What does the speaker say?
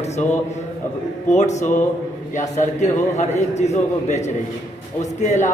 हो, पोर्ट्स हो या सड़कें हो, हर एक चीज़ों को बेच रही है। उसके अलावा।